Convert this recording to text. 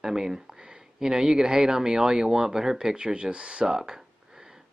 I mean, you know, you could hate on me all you want, but her pictures just suck.